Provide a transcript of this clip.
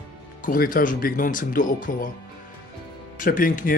korytarzu biegnącym dookoła. Przepięknie.